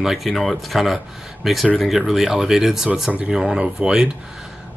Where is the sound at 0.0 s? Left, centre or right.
Centre.